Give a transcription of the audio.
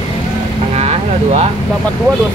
Tengah 22. 42.